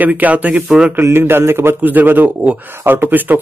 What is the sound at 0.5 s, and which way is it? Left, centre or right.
Speech, centre.